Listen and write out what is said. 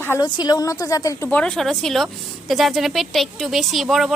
ভালো ছিল, উন্নত জাতের, একটু বড় সড়ো ছিল, তো যার জন্য পেটটা একটু বেশি বড়।